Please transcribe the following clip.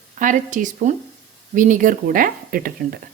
1/2 teaspoon vinegar കൂടെ ഇട്ടിട്ടുണ്ട്.